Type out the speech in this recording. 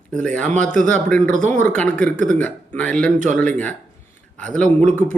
இதில் ஏமாத்துது அப்படின்றதும் ஒரு கணக்கு இருக்குதுங்க, நான் இல்லைன்னு சொல்லலைங்க. அதில் உங்களுக்கு.